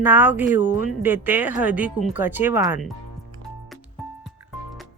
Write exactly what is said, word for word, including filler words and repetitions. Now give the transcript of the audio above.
नाव घेऊन देते हळदी कुंकाचे वाण.